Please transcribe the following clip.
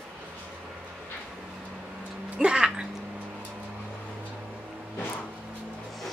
Ndak.